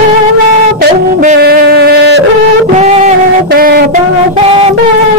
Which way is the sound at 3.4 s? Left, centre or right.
Right.